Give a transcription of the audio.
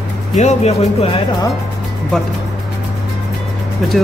Here we are going to add our butter, which is